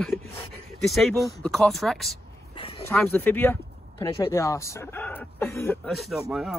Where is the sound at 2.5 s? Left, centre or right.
Centre.